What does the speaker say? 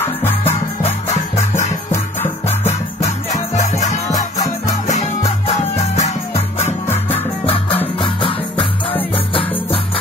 (no speech)